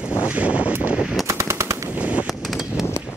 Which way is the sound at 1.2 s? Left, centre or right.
Right.